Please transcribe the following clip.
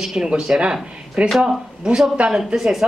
시키는 곳이잖아. 그래서 무섭다는 뜻에서.